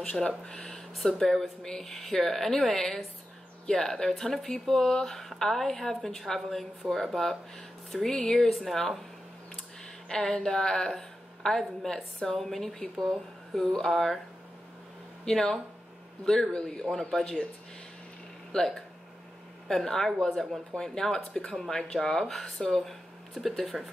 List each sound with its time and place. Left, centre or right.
0.0 s speech: left
0.5 s speech: centre
8.5 s speech: centre
10.0 s a woman's voice: centre
15.2 s speech: centre
18.5 s speech: centre
21.5 s speech: centre